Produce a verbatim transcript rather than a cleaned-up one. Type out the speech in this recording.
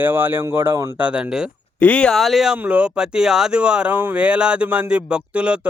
దేవాలయం కూడా ఉంటుందండి. ఈ ఆలయంలో ప్రతి ఆదివారం వేలాది మంది భక్తులతో.